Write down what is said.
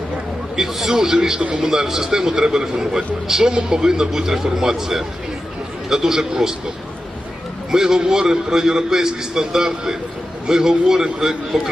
І цю жилищно-комунальну систему треба реформувати. В чому повинна бути реформація? Та дуже просто. Ми говоримо про європейські стандарти, ми говоримо про